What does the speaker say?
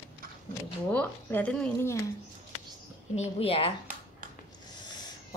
Ini Ibu, liatin ininya. Ini Ibu ya.